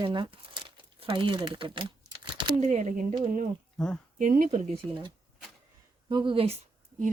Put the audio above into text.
എന്നാ ഫ്രൈ ചെയ്തെടുക്കട്ടെ. എന്ത് ഏലക്ക, എന്റെ പൊന്നോ, എണ്ണി പെറുക്കി വെച്ചിരിക്കണ നോക്കൂ ഗൈസ്.